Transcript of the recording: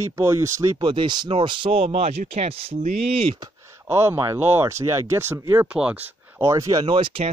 People you sleep with, they snore so much, you can't sleep. Oh my Lord. So yeah, get some earplugs. Or if you have noise